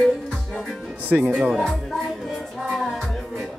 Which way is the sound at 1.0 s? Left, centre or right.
Right.